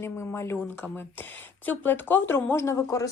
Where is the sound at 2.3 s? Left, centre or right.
Left.